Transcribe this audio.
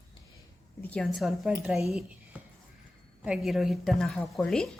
ಇದಕ್ಕೆ ಒಂದು ಸ್ವಲ್ಪ ಡ್ರೈ ಆಗಿರೋ ಹಿಟ್ಟನ್ನು ಹಾಕ್ಕೊಳ್ಳಿ.